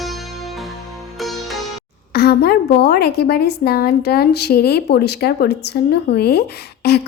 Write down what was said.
আমার বর একেবারে স্নান টান সেরে পরিষ্কার পরিচ্ছন্ন হয়ে।